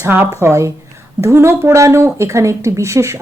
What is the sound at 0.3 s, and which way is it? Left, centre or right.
A woman's voice, right.